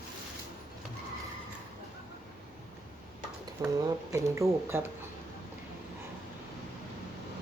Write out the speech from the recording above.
เป็นรูปครับ